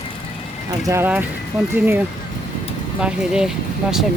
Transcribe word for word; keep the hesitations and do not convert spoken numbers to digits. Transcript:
আর যারা কন্টিনিউ বাহিরে বাসায়।